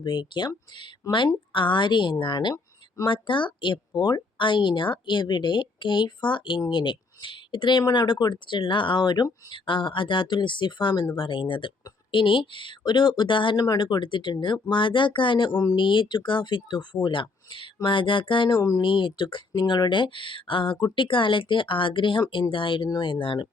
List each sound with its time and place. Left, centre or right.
0.0 s speech: left
1.1 s speech: left
3.1 s speech: left
9.5 s speech: left
11.2 s speech: left
13.6 s speech: left
15.6 s speech: left
22.9 s speech: left